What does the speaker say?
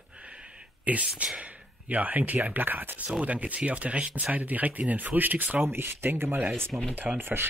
Hängt hier ein Plakat. So, dann geht's hier auf der rechten Seite direkt in den Frühstücksraum. Ich denke mal, er ist momentan verschlossen.